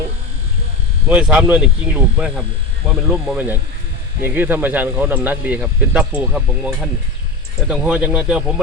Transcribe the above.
หน่วยสามหน่วยนี่กิ่งลูกมาครับว่ามันลุ่มว่ามันหยัง นี่คือธรรมชาติของเขาน้ำหนักดีครับเป็นตะปูครับบงม่วงพันธุ์นี่แต่ต้องห่อจังหน่อยแต่ว่าผม